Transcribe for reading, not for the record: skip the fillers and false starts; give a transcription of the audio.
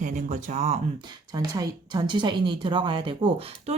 되는 거죠. 전치사 in이 들어가야 되고.